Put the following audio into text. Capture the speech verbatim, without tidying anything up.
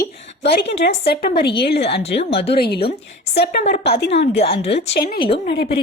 வருகின்ற செப்டம்பர் ஏழு அன்று மதுரையிலும், செப்டம்பர் பதினான்கு அன்று சென்னையிலும் நடைபெறுகிறது.